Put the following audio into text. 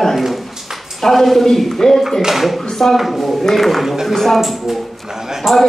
ターゲット B0.635、0.635、ターゲ